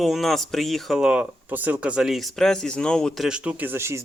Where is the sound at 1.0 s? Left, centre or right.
Centre.